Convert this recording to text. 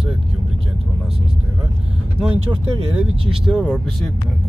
այդ Գյումրի կենտրոն ասած տեղը։ Նո ինչ որ տեղ երևի ճիշտ է, որպեսզի։